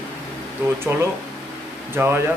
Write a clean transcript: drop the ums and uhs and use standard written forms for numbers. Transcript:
তো চলো যাওয়া যাক।